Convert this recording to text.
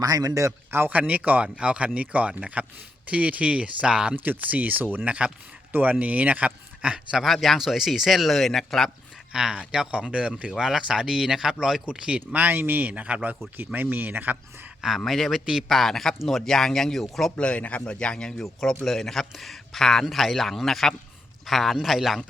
มาให้เหมือนเดิม เอาคันนี้ก่อน เอาคันนี้ก่อนนะครับ TT 3.40 นะครับ ตัวนี้นะครับอ่ะสภาพยางสวย4เส้นเลยนะครับ เจ้าของเดิมถือว่ารักษาดีนะครับรอยขูดขีดไม่มีนะครับรอยขูดขีดไม่มีนะครับ ไม่ได้ไปตีป่านะครับหนวดยางยังอยู่ครบเลยนะครับหนวดยางยังอยู่ครบเลยนะครับผานไถหลังนะครับผานไถหลัง